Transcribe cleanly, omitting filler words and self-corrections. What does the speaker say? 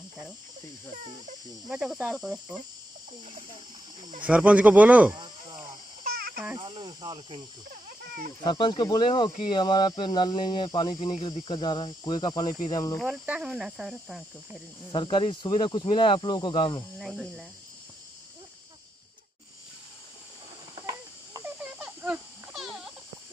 सरपंच को बोलो। सरपंच को बोले हो कि हमारा पे नल नहीं है, पानी पीने के लिए दिक्कत जा रहा है, कुएं का पानी पी रहे हैं हम लोग। बोलता हूँ ना सरपंच को, फिर सरकारी सुविधा कुछ मिला है आप लोगों को गांव में? नहीं मिला।